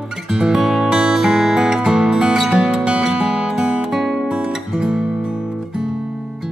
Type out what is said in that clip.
(no speech)